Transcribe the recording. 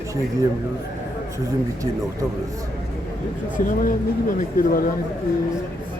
Bir şey diyemiyoruz. Sözün bittiği nokta burası. Sinemaya ne gibi emekleri var? Yani.